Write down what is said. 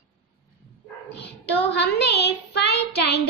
तो हमने 5 ट्रायंगल।